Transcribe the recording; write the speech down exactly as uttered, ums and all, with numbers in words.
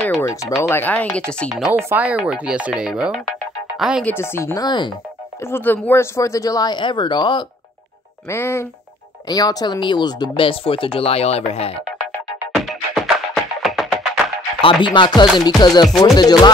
Fireworks, bro. Like, I ain't get to see no fireworks yesterday, bro. I ain't get to see none. This was the worst fourth of July ever, dog. Man. And y'all telling me it was the best fourth of July y'all ever had. I beat my cousin because of fourth of July.